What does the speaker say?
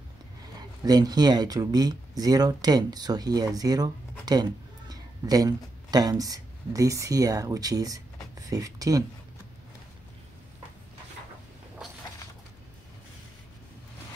Then here it will be 0, 10. So here 0, 10. Then times this here, which is 15.